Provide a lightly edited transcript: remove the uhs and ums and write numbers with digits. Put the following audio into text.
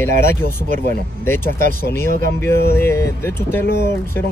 La verdad quedó súper bueno. De hecho, hasta el sonido cambió de hecho, ustedes lo hicieron.